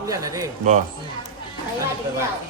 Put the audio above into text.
เรียนนะดิ บ่ ไปว่าอีกแล้ว